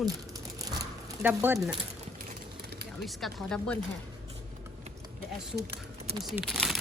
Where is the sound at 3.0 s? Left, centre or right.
Centre.